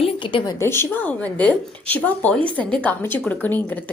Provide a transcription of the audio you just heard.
கிட்ட வந்து சிவாவை வந்து சிவா போலீஸ் வந்து காமிச்சு கொடுக்கணுங்கிறதுக்கு.